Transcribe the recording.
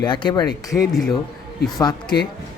একেবারে খেয়ে দিল ইফাতকে।